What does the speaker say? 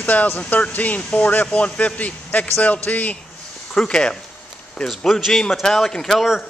2013 Ford F-150 XLT Crew Cab. It is blue jean metallic in color.